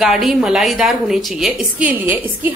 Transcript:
गाढ़ी मलाईदार होनी चाहिए, इसके लिए इसकी।